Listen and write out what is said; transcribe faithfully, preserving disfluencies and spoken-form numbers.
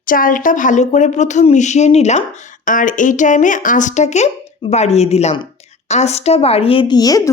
চালটা ভালো করে প্রথম মিশিয়ে নিলাম, আর এই টাইমে আঁচটাকে বাড়িয়ে দিলাম। আঁচটা বাড়িয়ে দিয়ে।